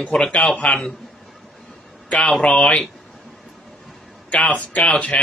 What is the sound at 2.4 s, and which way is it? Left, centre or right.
Speech, centre.